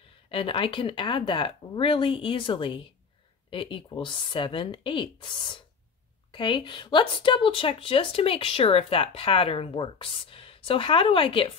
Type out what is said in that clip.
And I can add that really easily. It equals 7/8. Okay, let's double check just to make sure if that pattern works. So how do I get